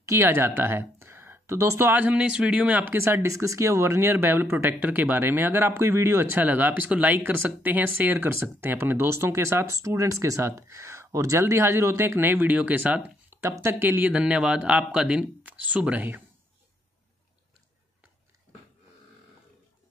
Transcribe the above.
किया जाता है। तो दोस्तों आज हमने इस वीडियो में आपके साथ डिस्कस किया vernier bevel protector के बारे में। अगर आपको ये वीडियो अच्छा लगा आप इसको लाइक कर सकते हैं, शेयर कर सकते हैं अपने दोस्तों के साथ, स्टूडेंट्स के साथ। और जल्दी हाजिर होते हैं एक नए वीडियो के साथ। तब तक के लिए धन्यवाद। आपका दिन शुभ रहे।